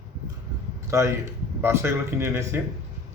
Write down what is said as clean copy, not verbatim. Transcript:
তাই বাসায় এগুলো কিনে এনেছি।